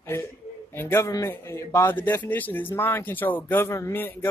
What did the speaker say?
And government, by the definition, is mind control. Government.